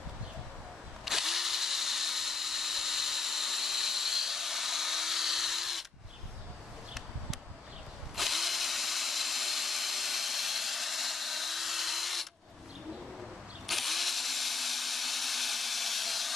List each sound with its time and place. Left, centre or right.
1.0 s drill: centre
8.2 s drill: centre
13.7 s drill: centre